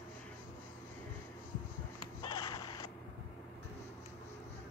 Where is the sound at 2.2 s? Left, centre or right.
Centre.